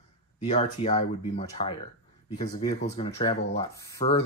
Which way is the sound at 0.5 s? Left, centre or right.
Centre.